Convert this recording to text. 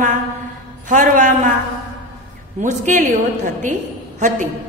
ફરવામાં મુશ્કેલીઓ થતી હતી.